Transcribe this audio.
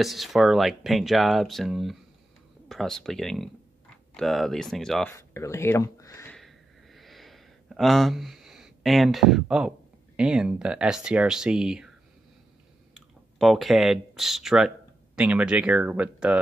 This is for like paint jobs and possibly getting these things off. I really hate them. And the STRC bulkhead strut thingamajigger with the